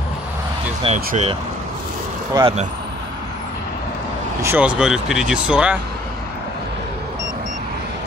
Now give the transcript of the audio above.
Не знаю, что я. Ладно. Еще раз говорю, впереди Сура.